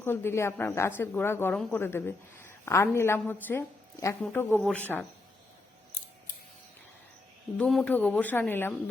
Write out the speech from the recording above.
খোল দিলে আপনার গাছের গোড়া গরম করে দেবে। আর নিলাম হচ্ছে এক মুঠো গোবর সার, দু মুঠো গোবর সার নিলাম।